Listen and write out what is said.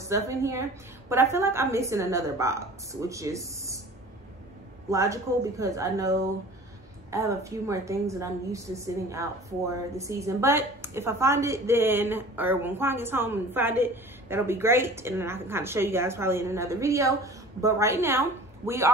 Stuff in here, but I feel like I'm missing another box, which is logical because I know I have a few more things that I'm used to sitting out for the season. But if I find it, then, or when Quan gets home and find it, that'll be great. And then I can kind of show you guys probably in another video. But right now we are.